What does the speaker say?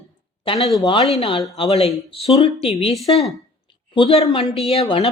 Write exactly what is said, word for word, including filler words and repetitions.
தனது வாளினால் அவளை சுருட்டி வீச, புதர் மண்டிய வன.